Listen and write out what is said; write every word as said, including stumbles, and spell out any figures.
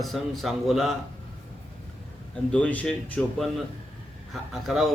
संघ सांगोला आणि दोनशे चोपन्न हा अकरा.